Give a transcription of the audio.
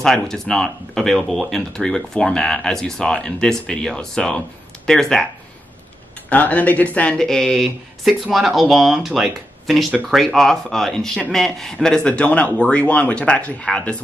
Side, which is not available in the 3-wick format as you saw in this video. So there's that. And then they did send a 6th one along to like finish the crate off in shipment, and that is the Donut Worry one, which I've actually had this